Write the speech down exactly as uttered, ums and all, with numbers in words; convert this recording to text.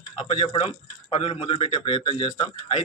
అప్పచెప్పడం, పనులు మొదలుపెట్టే ప్రయత్నం చేస్తాం. అయితే.